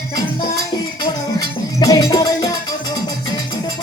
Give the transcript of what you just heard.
கண்ணாங்கி புடவை கை நிறைய.